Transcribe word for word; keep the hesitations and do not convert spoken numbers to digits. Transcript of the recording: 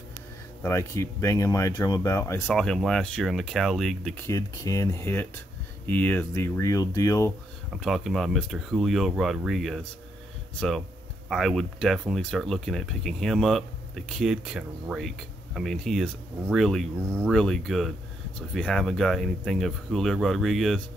That I keep banging my drum about. I saw him last year in the Cal League. The kid can hit. He is the real deal. I'm talking about Mister Julio Rodriguez. So I would definitely start looking at picking him up. The kid can rake. I mean, he is really, really good. So if you haven't got anything of Julio Rodriguez,